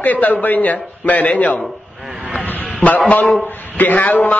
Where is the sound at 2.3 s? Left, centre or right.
Left.